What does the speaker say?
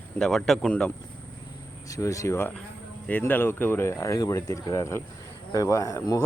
இந்த வட்டக்குண்டம் சிவசிவா எந்த அளவுக்கு ஒரு அழகுபடுத்தியிருக்கிறார்கள். முக.